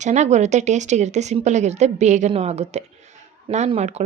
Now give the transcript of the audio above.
ಚೆನ್ನಾಗಿ ಬರುತ್ತೆ, ಟೇಸ್ಟಿಗಿರುತ್ತೆ, ಸಿಂಪಲಾಗಿರುತ್ತೆ, ಬೇಗನೂ ಆಗುತ್ತೆ. ನಾನು ಮಾಡ್ಕೊಳ್ಳೋ.